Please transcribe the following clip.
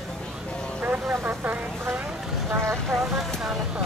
Bib number 33, Naya Chambers.